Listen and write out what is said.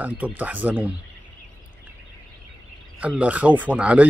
أنتم تحزنون، ألا خوف عليكم.